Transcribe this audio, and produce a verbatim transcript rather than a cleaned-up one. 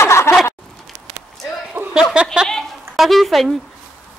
Marie, Fanny.